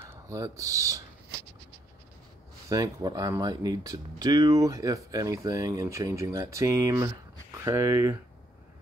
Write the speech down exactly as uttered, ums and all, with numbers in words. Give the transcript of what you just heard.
Let's think what I might need to do, if anything, in changing that team. Okay.